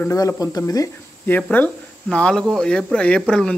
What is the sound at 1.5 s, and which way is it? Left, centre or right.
Speech, centre.